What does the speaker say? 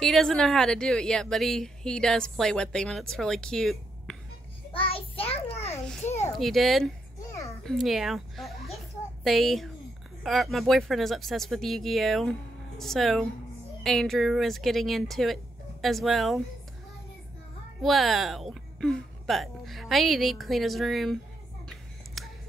He doesn't know how to do it yet, but he does play with them, and it's really cute. But I found one too. You did? Yeah. Yeah. But guess what? My boyfriend is obsessed with Yu-Gi-Oh! So Andrew is getting into it as well. Whoa. But I need to deep clean his room.